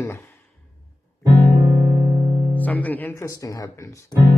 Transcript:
Something interesting happens.